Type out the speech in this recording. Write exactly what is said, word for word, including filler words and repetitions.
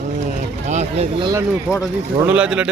నువ్వు ఫోటో తీసి. రెండు లక్షల.